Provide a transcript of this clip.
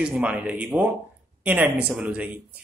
नहीं मानी जाएगी, वो इनएडमिसिबल हो जाएगी।